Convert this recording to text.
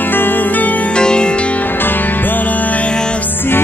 But I have seen.